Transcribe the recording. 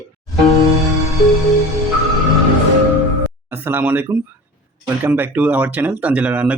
আসসালামু আলাইকুম, welcome back to our channel Tanzila Ranna.